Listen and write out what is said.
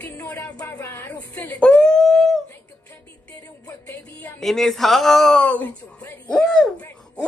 Ooh. In this hole. Ooh.